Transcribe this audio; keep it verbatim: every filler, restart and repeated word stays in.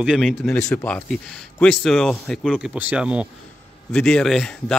Ovviamente nelle sue parti. Questo è quello che possiamo vedere da.